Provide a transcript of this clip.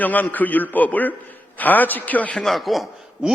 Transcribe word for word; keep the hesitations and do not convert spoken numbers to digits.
명한 그 율법을 다 지켜 행하고.